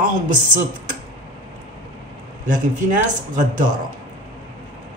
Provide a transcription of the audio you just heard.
معاهم بالصدق، لكن في ناس غدارة.